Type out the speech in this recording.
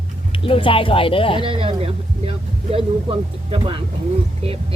ลูกชายข่อยเด้อ เดี๋ยวดูความสว่างของเทป